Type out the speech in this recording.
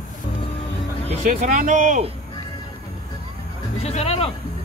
Monsieur Serrano. Monsieur Serrano.